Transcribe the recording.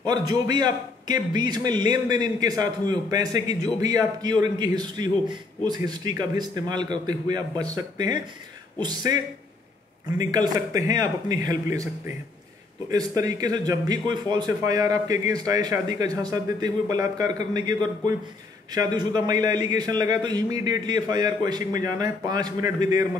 और जो भी आपके बीच में लेन देन इनके साथ हुए हो, पैसे की जो भी आपकी और इनकी हिस्ट्री हो, उस हिस्ट्री का भी इस्तेमाल करते हुए आप बच सकते हैं, उससे निकल सकते हैं, आप अपनी हेल्प ले सकते हैं। तो इस तरीके से जब भी कोई फॉल्स एफआईआर आपके अगेंस्ट आए, शादी का झांसा देते हुए बलात्कार करने की, अगर कोई शादीशुदा महिला एलिगेशन लगाए तो इमीडिएटली एफआईआर क्वेश्चनिंग में जाना है, 5 मिनट भी देर मत।